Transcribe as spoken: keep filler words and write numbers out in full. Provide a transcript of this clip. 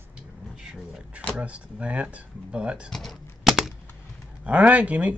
I'm not sure that I trust that, but... All right, give me...